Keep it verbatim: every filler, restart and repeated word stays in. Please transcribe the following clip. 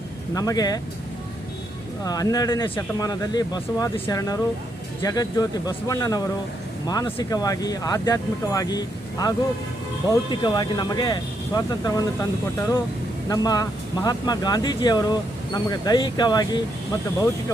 ನಮಗೆ ಆ, ಹನ್ನೆರಡನೇ ಶತಮಾನದಲ್ಲಿ ಬಸವಾದಿ ಶರಣರು, ಜಗಜ್ಯೋತಿ ಬಸವಣ್ಣನವರು ಮಾನಸಿಕವಾಗಿ, ಆಧ್ಯಾತ್ಮಿಕವಾಗಿ ಹಾಗೂ ಭೌತಿಕವಾಗಿ ನಮಗೆ ಸ್ವಾತಂತ್ರ್ಯವನ್ನು ತಂದುಕೊಟ್ಟರು. ನಮ್ಮ ಮಹಾತ್ಮ ಗಾಂಧೀಜಿಯವರು ನಮಗೆ ದೈಹಿಕವಾಗಿ ಮತ್ತು ಭೌತಿಕ.